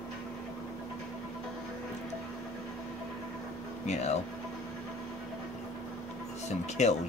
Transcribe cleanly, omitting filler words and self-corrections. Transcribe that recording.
You know, some kills.